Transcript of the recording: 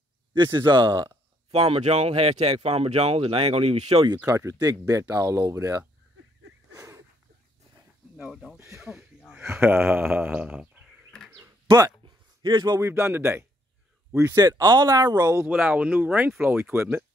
This is Farmer Jones, hashtag Farmer Jones, and I ain't gonna even show you country thick bent all over there. No, don't show me. But here's what we've done today. We've set all our rows with our new Rainflo equipment.